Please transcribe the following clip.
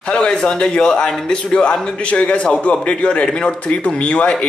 Hello guys, Dhananjay here, and in this video I'm going to show you guys how to update your Redmi Note 3 to MIUI